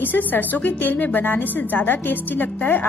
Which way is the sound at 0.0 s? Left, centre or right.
Left.